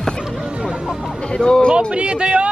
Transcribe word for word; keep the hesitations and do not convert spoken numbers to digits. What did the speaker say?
トップ逃げてるよ。